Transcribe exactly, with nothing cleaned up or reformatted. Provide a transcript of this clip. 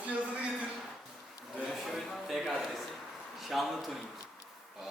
Cihazını getir. Dönüşümün tek adresi Şanlı Tuning.